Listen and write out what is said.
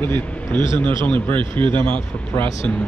Really producing, there's only very few of them out for press and